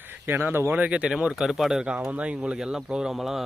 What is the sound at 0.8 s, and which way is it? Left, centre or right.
Speech, right.